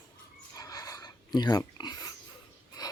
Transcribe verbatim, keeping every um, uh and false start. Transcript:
นี่ครับ